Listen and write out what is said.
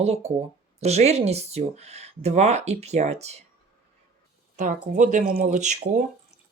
Молоко з жирністю 2,5. Так, вводимо молочко.